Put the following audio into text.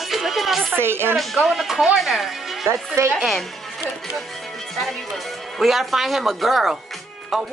Looking at us like we Satan. gotta go in the corner. That's Satan. We gotta find him a girl. A